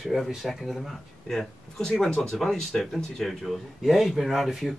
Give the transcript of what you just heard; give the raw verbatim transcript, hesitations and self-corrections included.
Through every second of the match. Yeah. Of course, he went on to manage Stoke, didn't he, Joe Jordan? Yeah, he's been round a few.